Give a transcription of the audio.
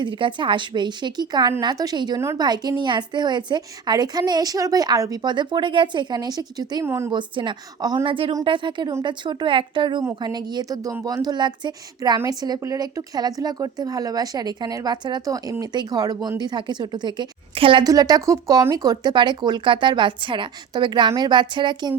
দিদির কাছে আসবেই। সে কি কান্না, তো সেই জন্য ওর ভাইকে নিয়ে আসতে হয়েছে। আর এখানে এসে ওর ভাই আরও বিপদে পড়ে গেছে, এখানে এসে কিছুতেই মন বসছে না। অহনা যে রুমটায় থাকে রুমটা ছোট একটা রুম, ওখানে গিয়ে তো দম বন্ধ লাগছে। গ্রামের ছেলেপুলেরা একটু খেলাধুলা করতে ভালোবাসে, আর এখানের বাচ্চারা তো এমনিতেই ঘরবন্দি থাকে ছোট থেকে, খেলাধুলাটা খুব কমই করতে পারে কলকাতার বাচ্চারা। তবে গ্রামের বাচ্চারা কিন্তু।